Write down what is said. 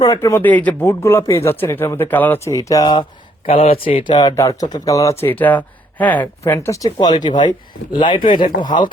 প্রোডাক্টের মধ্যে এই যে বুটগুলো পেয়ে যাচ্ছেন, এটার মধ্যে কালার আছে, এটা কালার আছে, এটা dark chocolate colour আছে, এটা হ্যাঁ ফ্যান্টাস্টিক কোয়ালিটি ভাই, লাইট ওয়েট, একদম হালকা।